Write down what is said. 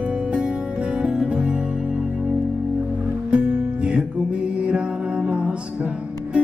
Nějak umírá nám láska.